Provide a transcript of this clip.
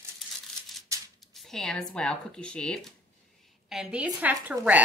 pan as well, cookie sheet. And these have to rest.